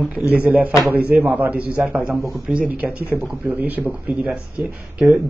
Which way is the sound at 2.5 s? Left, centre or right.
Centre.